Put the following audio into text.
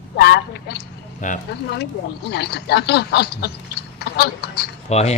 สาธุจ้ะ ครับ มันไม่เดือนอีหยังจ้ะ พอให้